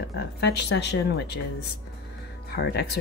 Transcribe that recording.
A fetch session, which is hard exercise.